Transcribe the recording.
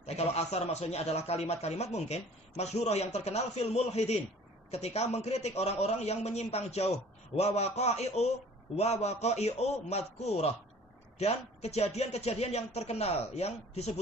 Tapi kalau asar maksudnya adalah kalimat-kalimat mungkin masyhurah yang terkenal fil mulhidin, ketika mengkritik orang-orang yang menyimpang jauh. Wa waqa'i'u madhkurah, dan kejadian-kejadian yang terkenal yang disebut.